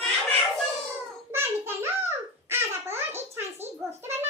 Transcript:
बालमित्रांनो, आज आपण एक छानशी गोष्ट बघणार.